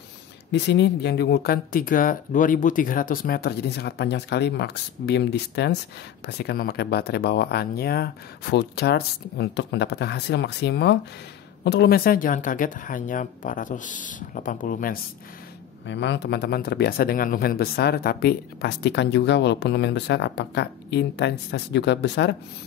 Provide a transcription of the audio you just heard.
Di sini yang diunggulkan 2300 meter, jadi sangat panjang sekali max beam distance. Pastikan memakai baterai bawaannya full charge untuk mendapatkan hasil maksimal. Untuk lumensnya jangan kaget, hanya 480 lumens. Memang teman-teman terbiasa dengan lumen besar, tapi pastikan juga walaupun lumen besar, apakah intensitas juga besar.